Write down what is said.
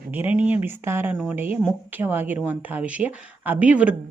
ಗಿರಣಿಯ ವಿಸ್ತಾರ ನೋಡೆಯ ಮುಖ್ಯವಾಗಿರುವಂತಹ ವಿಷಯ ಅಭಿವೃದ್ಧಿ.